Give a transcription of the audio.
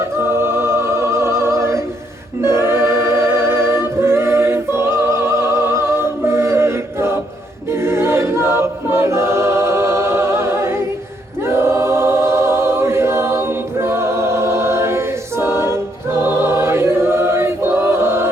ไทยแม้ พื้นฟ้า มืดดับเดือนลับมาลายดาวยังพรายศรัทธาเย้ยฟ้า